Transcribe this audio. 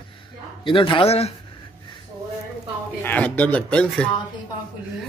इधर उठा देना, डर लगता है इनसे।